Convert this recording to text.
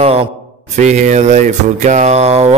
فيه ضيفك.